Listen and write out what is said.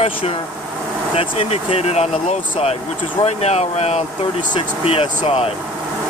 Pressure that's indicated on the low side, which is right now around 36 psi.